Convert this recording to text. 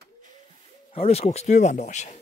Hör du skogsduvan, Lars?